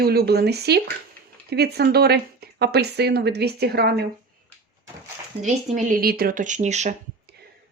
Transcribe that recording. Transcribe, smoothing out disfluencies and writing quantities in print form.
Улюблений сік від Сандори апельсиновий 200 грамів, 200 мл точніше.